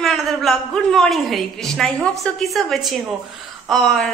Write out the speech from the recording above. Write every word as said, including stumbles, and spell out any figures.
Another vlog. Good morning, Hare Krishna. I hope so कि सब अच्छे हो। और।